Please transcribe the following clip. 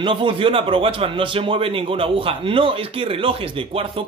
No funciona, Pro Watchman, no se mueve ninguna aguja. No, es que hay relojes de cuarzo.